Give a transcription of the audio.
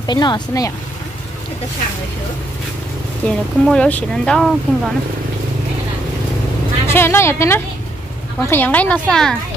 Bên nó xin này ạ. Chị là cứ mua đồ xịn lên đó không có nó. Xe nó nhà tên nó. Còn cái cái nó xa.